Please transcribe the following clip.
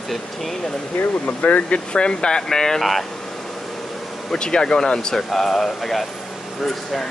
15, and I'm here with my very good friend Batman. Hi. What you got going on, sir? I got Bruce tearing.